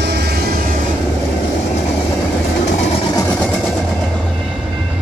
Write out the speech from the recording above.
(no speech)